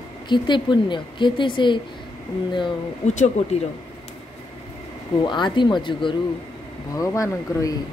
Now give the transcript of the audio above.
କେତେ ପୁଣ୍ୟ, କେତେ ସେ ଉଚ୍ଚ କୋଟିର। କୋଉ ଆଦିମ ଯୁଗରୁ ଭଗବାନଙ୍କର ଏଇ।